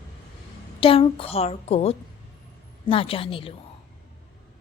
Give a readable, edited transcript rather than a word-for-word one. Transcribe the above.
তেওঁৰ ঘৰ ক'ত নাজানিলোঁ।